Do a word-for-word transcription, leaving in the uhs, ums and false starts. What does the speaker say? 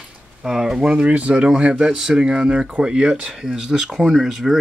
Uh, one of the reasons I don't have that sitting on there quite yet is this corner is very